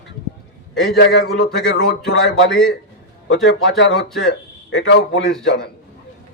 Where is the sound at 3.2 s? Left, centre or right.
Left.